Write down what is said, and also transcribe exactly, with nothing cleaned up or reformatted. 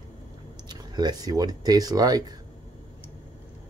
Let's see what it tastes like.